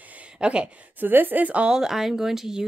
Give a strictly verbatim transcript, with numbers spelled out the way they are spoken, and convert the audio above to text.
Okay, so this is all that I'm going to use.